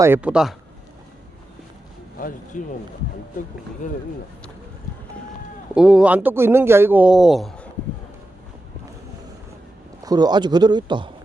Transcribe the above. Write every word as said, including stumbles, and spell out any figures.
예쁘다. 아직 집은 안 뜯고 그대로 있나? 어, 안 뜯고 있는 게 아니고. 그래, 아직 그대로 있다.